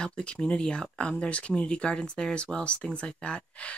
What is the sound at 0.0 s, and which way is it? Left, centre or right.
Speech, left.